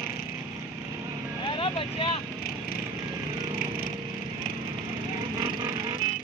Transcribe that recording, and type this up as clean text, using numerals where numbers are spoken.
بچیا۔